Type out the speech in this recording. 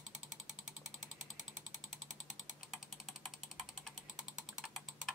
(no speech)